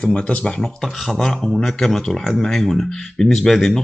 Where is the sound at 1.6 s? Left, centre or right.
Centre.